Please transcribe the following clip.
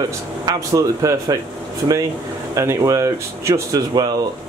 Works absolutely perfect for me, and it works just as well.